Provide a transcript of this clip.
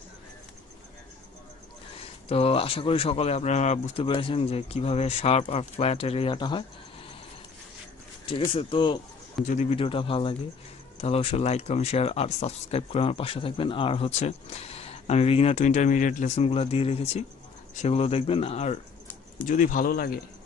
তো আশা করি সকলে আপনারা বুঝতে পেরেছেন যে কিভাবে শার্প আর ফ্ল্যাটের ইয়াটা হয়, ঠিক আছে। তো যদি ভিডিওটা ভালো লাগে তাহলে অবশ্যই like, comment, share আর সাবস্ক্রাইব করে আমার পাশে থাকবেন। আর হচ্ছে আমি beginner to intermediate লেসনগুলো দিয়ে রেখেছি, সেগুলো দেখবেন। আর যদি ভালো লাগে।